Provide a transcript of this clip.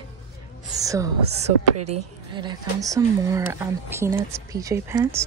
So, so pretty. Alright, I found some more Peanuts PJ pants.